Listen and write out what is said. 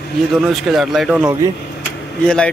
ये दोनों इसके हेडलाइट ऑन होगी, ये लाइट।